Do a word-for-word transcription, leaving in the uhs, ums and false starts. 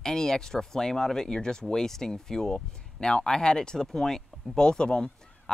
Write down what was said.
any extra flame out of it, you're just wasting fuel. Now, I had it to the point, both of them,